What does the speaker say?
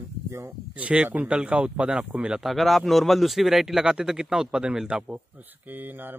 गेहूँ 6 कुंटल का उत्पादन आपको मिला था। अगर आप नॉर्मल दूसरी वैरायटी लगाते तो कितना उत्पादन मिलता आपको? उसकी?